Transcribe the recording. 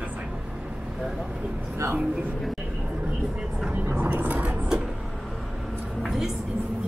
This is